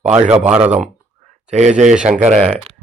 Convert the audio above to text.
வாழ்க பாரதம். ஜெய ஜெய சங்கர.